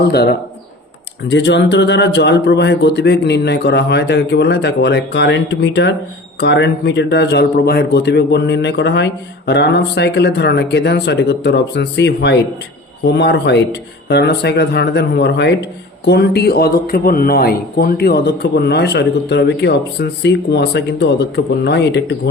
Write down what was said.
দ্বারা যে যন্ত্র দ্বারা জল প্রবাহের গতিবেগ নির্ণয় করা হয় তাকে কি বলা হয়? তাকে বলা হয় current metre. Current metre দ্বারা জল প্রবাহের গতিবেগ নির্ণয় করা হয়। রান অফ সাইকেলের ধারণা কে দেন? সঠিক উত্তর option C White, Homer White. Run off সাইকেলের ধারণা দেন হোমার হোয়াইট। কোনটি অধঃক্ষেপণ নয়? কোনটি অধঃক্ষেপণ নয়? সঠিক উত্তর হবে কি অপশন সি কুয়াশা কিন্তু অধঃক্ষেপণ নয়, এটা একটি।